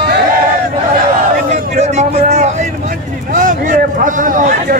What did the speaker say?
কৃষক বিরোধী কৃষি আইন মানছি না। দিয়ে ফাঁসানো।